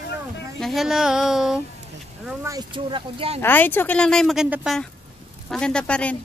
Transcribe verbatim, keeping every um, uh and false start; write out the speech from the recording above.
Ah, hello. Ano na itsura ko dyan? Ay, it's okay lang, Nay. Maganda pa. Maganda pa rin.